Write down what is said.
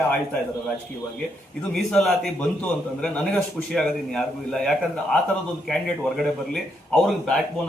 ಆಳ್ತಾ ಇದ್ದಾರೆ ರಾಜಕೀಯವಾಗಿ. ಇದು ಮೀಸಲಾತಿ ಬಂತು ಅಂತಂದ್ರೆ ನನಗಷ್ಟು ಖುಷಿ ಆಗೋದು ಇನ್ ಯಾರಿಗೂ ಇಲ್ಲ. ಯಾಕಂದ್ರೆ ಆ ತರದೊಂದು ಕ್ಯಾಂಡಿಡೇಟ್ ಹೊರಗಡೆ ಬರಲಿ, ಅವ್ರಿಗೆ ಬ್ಯಾಕ್ ಬೋನ್.